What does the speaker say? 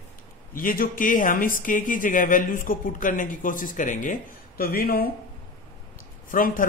ये जो K है, हम इस K की जगह वैल्यूज को पुट करने की कोशिश करेंगे। तो we know from.